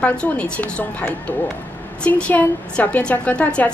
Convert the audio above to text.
帮助你轻松排毒。今天小编将跟大家。